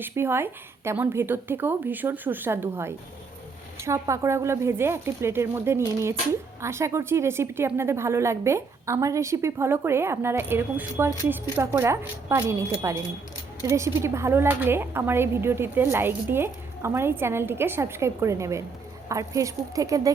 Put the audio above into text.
Crispy হয়, তেমন ভেতর থেকেও ভীষণ সুস্বাদু হয়। সব পাকোড়াগুলো ভেজে একটি প্লেটের মধ্যে নিয়ে নিয়েছি। আশা করছি রেসিপিটি আপনাদের ভালো লাগবে। আমার রেসিপি ফলো করে আপনারা এরকম সুপার ক্রিস্পি পাকোড়া বানিয়ে নিতে পারেন। রেসিপিটি ভালো লাগলে আমার এই ভিডিওটিতে লাইক দিয়ে আমার এই চ্যানেলটিকে সাবস্ক্রাইব করে নেবেন। আর ফেসবুক থেকে।